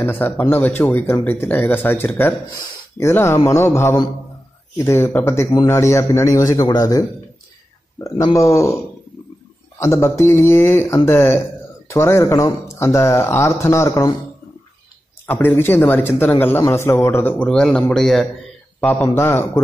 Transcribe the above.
என்ன பண்ண வச்சு ஒழிக்கணும் ரீதியில் அழகாக சாதிச்சிருக்கார். இதெல்லாம் மனோபாவம். இது பிரபத்திக்கு முன்னாடியா பின்னாடி யோசிக்கக்கூடாது. நம்ம அந்த பக்தியிலேயே அந்த துறை இருக்கணும், அந்த ஆர்த்தனா இருக்கணும். அப்படி இருந்துச்சு இந்த மாதிரி சிந்தனங்கள்லாம் மனசில் ஓடுறது. ஒருவேளை நம்முடைய பாப்பம் தான்.